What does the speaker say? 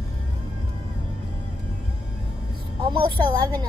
Almost 11.